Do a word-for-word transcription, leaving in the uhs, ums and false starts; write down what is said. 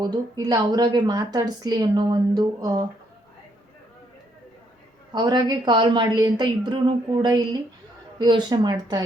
ಇಲ್ಲ ಅವರಾಗೆ ಮಾತಾಡಿಸ್ಲಿ ಅನ್ನೋ ಒಂದು, ಅವರಾಗೆ ಕಾಲ್ ಮಾಡಲಿ ಅಂತ ಇಬ್ಬರೂ ಕೂಡ ಇಲ್ಲಿ ಯೋಚನೆ ಮಾಡ್ತಾ.